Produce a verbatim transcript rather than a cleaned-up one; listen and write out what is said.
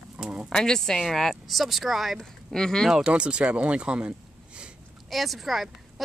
Oh. I'm just saying that. Subscribe. Mm-hmm. No, don't subscribe. Only comment. And subscribe.